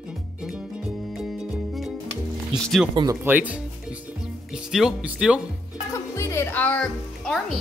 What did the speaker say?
You steal from the plate? You steal? You steal? We have completed our army.